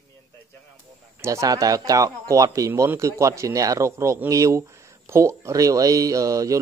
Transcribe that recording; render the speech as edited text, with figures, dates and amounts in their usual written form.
ដោយសារតែគាត់ពីមុនគឺគាត់ជាអ្នករុករកងាវភក់រាវអីយក។